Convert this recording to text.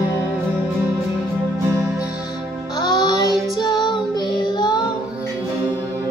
I don't belong here.